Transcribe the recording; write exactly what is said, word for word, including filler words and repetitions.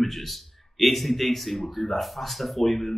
Images. A C D C will do that faster for you than